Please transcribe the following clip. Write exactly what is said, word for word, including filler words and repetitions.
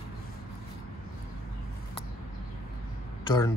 Turn.